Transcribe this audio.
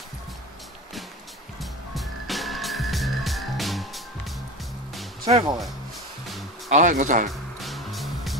真係我嚟，啊，我就係。